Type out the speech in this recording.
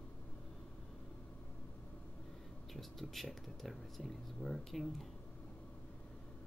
Just to check that everything is working.